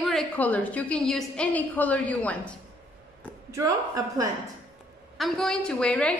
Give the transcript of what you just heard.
Favorite colors. You can use any color you want. Draw a plant. I'm going to wait right